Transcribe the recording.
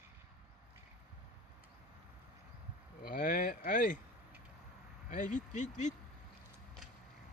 Ouais, allez. Allez, vite, vite, vite.